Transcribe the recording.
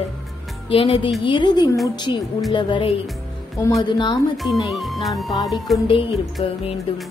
எனது இறுதி மூச்சு உள்ளவரை உமது நாமத்தினை நான் பாடிக்கொண்டே இருக்க வேண்டும்.